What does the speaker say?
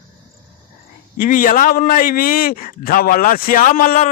ఇవి ఎలా ఉన్నాయి? ఇవి ధవళ శ్యామల.